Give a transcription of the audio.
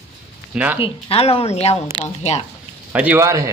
ના. હાલો, હું આવું તો યાર. હજી વાર હે.